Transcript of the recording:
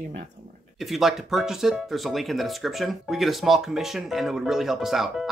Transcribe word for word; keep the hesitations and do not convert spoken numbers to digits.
Your math homework. If you'd like to purchase it, there's a link in the description. We get a small commission and it would really help us out.